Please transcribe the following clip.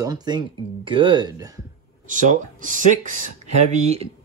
Something good. So 6 heavy.